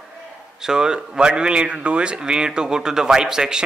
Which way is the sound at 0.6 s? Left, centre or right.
Centre.